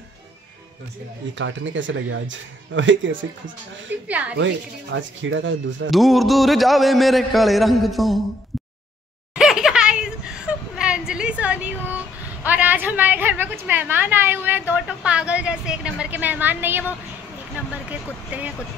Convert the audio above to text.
ये काटने कैसे लगे आज? अबे कैसे प्यारी दिख रही हूँ। आज खीड़ा का दूसरा। दूर दूर जावे मेरे काले रंग तो। गाइस, मैं अंजलि सोनी हूँ और आज हमारे घर में कुछ मेहमान आए हुए हैं। दो तो पागल जैसे एक नंबर के मेहमान नहीं है, वो एक नंबर के कुत्ते हैं, कुत्ते।